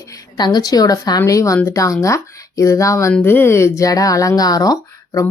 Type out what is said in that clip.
தங்கச்சியோட ஃபேமிலியும் வந்துட்டாங்க. இதுதான் வந்து ஜட அலங்காரம். ரொம்ப.